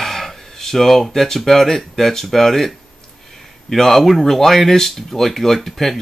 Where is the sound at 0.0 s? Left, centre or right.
Centre.